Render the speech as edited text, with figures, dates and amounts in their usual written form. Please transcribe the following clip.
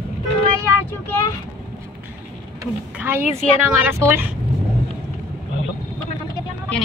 तो भाई आ चुके हैं। गाइस ये ना हमारा स्कूल।